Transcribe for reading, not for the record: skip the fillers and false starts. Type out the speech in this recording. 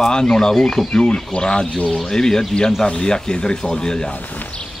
Non ha avuto più il coraggio e via di andare lì a chiedere i soldi agli altri.